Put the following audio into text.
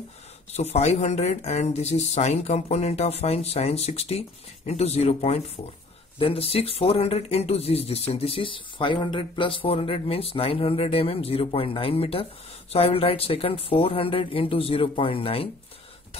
So 500, and this is sine component of sine 60 into 0.4. Then the 400 into this distance, this is 500 plus 400 means 900 mm, 0.9 meter. So I will write second 400 into 0.9.